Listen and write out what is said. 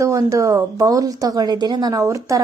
ಒಂದು ಬೌಲ್ ತಗೊಂಡಿದ್ದೀನಿ ನಾನು ಅವ್ರ ಥರ.